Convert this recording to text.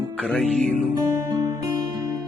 Країну.